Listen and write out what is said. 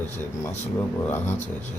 হয়েছে, মাসেলের উপর আঘাত হয়েছে।